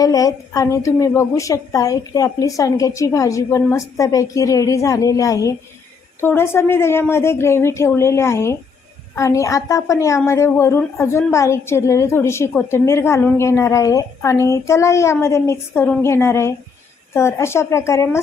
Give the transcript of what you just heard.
आहेत आणि तुम्ही बघू शकता, इकडे आपली सांडग्याची भाजी पण मस्तपैकी रेडी झालेली आहे. थोडंसं मी त्याच्यामध्ये ग्रेव्ही ठेवलेली आहे आणि आता आपण यामध्ये वरून अजून बारीक चिरलेली थोडीशी कोथिंबीर घालून घेणार आहे आणि त्यालाही यामध्ये मिक्स करून घेणार आहे. तर अशा प्रकारे मस्त.